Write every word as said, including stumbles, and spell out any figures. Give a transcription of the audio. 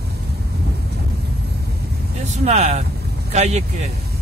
Es una calle que